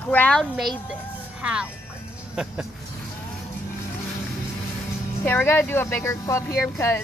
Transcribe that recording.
Ground made this. How? Okay, we're gonna do a bigger club here because